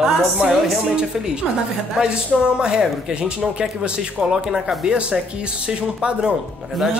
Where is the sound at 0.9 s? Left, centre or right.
Centre.